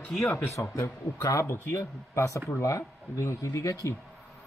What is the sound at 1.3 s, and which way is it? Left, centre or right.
Speech, left.